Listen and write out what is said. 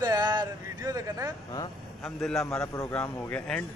यार वीडियो देखना। हाँ अल्हम्दुलिल्लाह हमारा प्रोग्राम हो गया एंड।